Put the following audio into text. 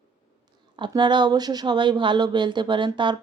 আপনারা অবশ্য সবাই ভালো বেলতে পারেন।